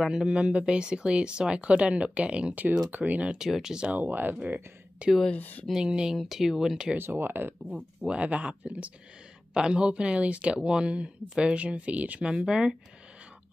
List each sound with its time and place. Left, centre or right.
0.0 s speech: centre
3.4 s speech: centre
4.0 s speech: right
5.3 s speech: left
5.7 s speech: centre
7.0 s speech: right
8.0 s speech: centre